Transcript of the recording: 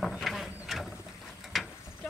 បាន។